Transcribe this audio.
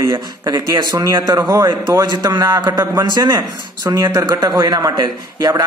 જોઈએ, તો કે શૂન્યતર હોય તો જ તમને આ ઘટક બનશે ને, શૂન્યતર ઘટક હોય એના માટે એ આપણે.